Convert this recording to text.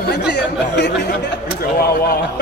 He said, wow, wow.